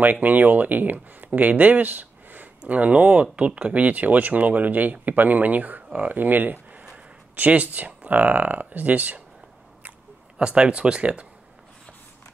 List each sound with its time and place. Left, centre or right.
0.0 s speech: right
10.4 s speech: right